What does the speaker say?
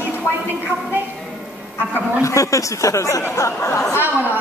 Whiting and Company. I've got my own. She can't. Ah, voilà.